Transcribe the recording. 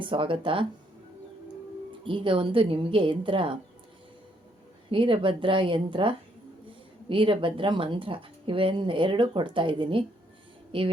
ಸ್ವಾಗತ. ಈಗ ಒಂದು ನಿಮಗೆ ಯಂತ್ರ, ವೀರಭದ್ರ ಯಂತ್ರ, ವೀರಭದ್ರ ಮಂತ್ರ, ಇವೆನ್ ಎರಡು ಕೊಡ್ತಾ ಇದ್ದೀನಿ.